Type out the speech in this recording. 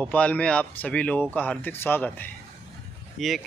भोपाल में आप सभी लोगों का हार्दिक स्वागत है। ये एक